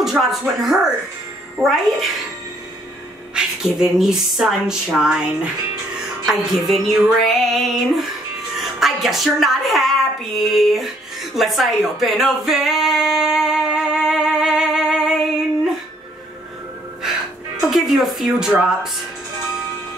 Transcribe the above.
Drops wouldn't hurt, right? I've given you sunshine. I've given you rain. I guess you're not happy unless I open a vein. I'll give you a few drops.